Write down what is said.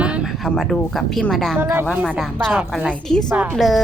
มาเข้ามาดูกับพี่มาดามค่ะว่ามาดามชอบอะไรที่สุดเล